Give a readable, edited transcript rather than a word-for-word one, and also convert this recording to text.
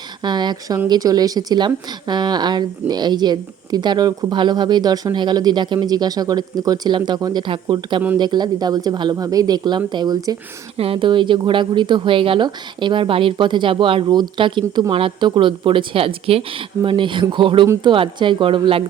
একসঙ্গে চলে এসেছিলাম। আর এই যে দিদারও খুব ভালোভাবেই দর্শন হয়ে গেল। দিদাকে আমি জিজ্ঞাসা করছিলাম তখন যে ঠাকুর কেমন দেখলাম, দিদা বলছে ভালোভাবেই দেখলাম, তাই বলছে। তো এই যে ঘোরাঘুরি তো হয়ে গেল, এবার বাড়ির পথে যাব। আর রোদটা কিন্তু মারাত্মক রোদ পড়েছে আজকে, মানে গরম তো আচ্ছাই গরম লাগছে।